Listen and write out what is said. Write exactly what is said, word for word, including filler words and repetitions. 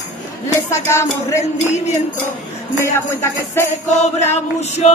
Le sacamos rendimiento, me da cuenta que se cobra mucho.